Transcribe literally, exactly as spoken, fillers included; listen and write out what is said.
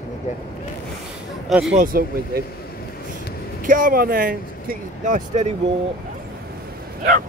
Again. That's what's up with him. Come on then, keep a nice steady walk.